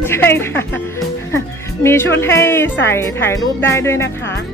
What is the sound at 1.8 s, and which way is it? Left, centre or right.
Speech, centre.